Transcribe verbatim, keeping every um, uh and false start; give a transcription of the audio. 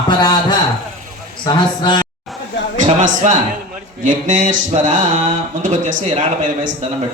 అపరాధ సహస్ర క్షమస్వ యజ్ఞేశ్వర. ముందుకు వచ్చేసి రాళ్ల పైన వేసి దండం పెట్టు.